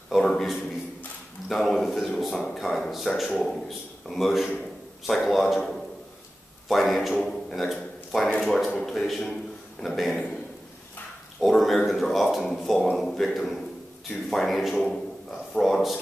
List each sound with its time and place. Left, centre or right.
0.1 s a sound: centre
1.5 s a man's voice: centre
8.3 s speech: centre
8.7 s a man's voice: centre
9.3 s a sound: centre
9.9 s a man's voice: centre
11.4 s a man's voice: centre